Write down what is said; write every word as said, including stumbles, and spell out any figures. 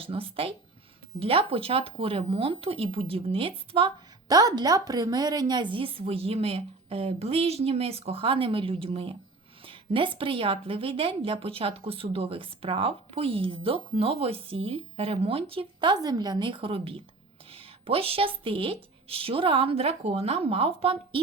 Для початку ремонту і будівництва та для примирення зі своїми ближніми, з коханими людьми. Несприятливий день для початку судових справ, поїздок, новосіль, ремонтів та земляних робіт. Пощастить щурам, драконам, мавпам і